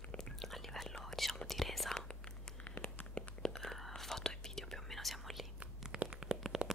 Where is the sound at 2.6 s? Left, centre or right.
Left.